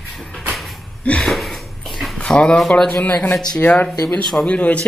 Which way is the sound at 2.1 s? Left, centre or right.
Centre.